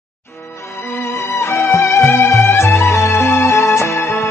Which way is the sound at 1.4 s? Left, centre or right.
Left.